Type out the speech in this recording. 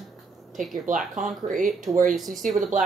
Take your black concrete to where you see where the black